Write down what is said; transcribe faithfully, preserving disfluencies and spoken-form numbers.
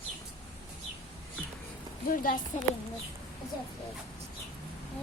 Dur göstereyim dur. Özür dilerim.